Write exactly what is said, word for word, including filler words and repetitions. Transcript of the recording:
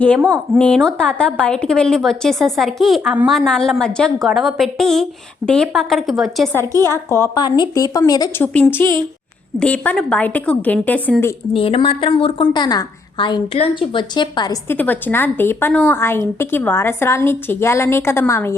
ఏమో, నేను తాత బయటికి వెళ్ళి వచ్చేసేసరికి అమ్మా నాన్నల మధ్య గొడవ పెట్టి దీప అక్కడికి వచ్చేసరికి ఆ కోపాన్ని దీప మీద చూపించి దీపను బయటకు గెంటేసింది. నేను మాత్రం ఊరుకుంటానా? ఆ ఇంట్లోంచి వచ్చే పరిస్థితి వచ్చినా దీపను ఆ ఇంటికి వారసురాల్ని చెయ్యాలనే కదా మామయ్య.